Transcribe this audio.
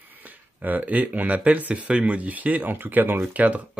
Et on appelle ces feuilles modifiées, en tout cas dans le cadre